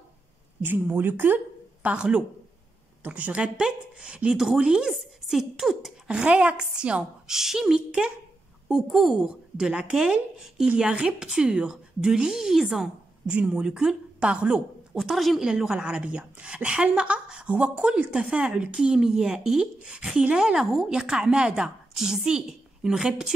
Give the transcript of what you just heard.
D'une molécule par l'eau. Donc je répète, l'hydrolyse, c'est toute réaction chimique au cours de laquelle il y a rupture de liaison d'une molécule par l'eau. أترجم إلى اللغة العربية. الحلمأة هو كل تفاعل كيميائي خلاله يقع ماذا؟ تجزيء، une rupture.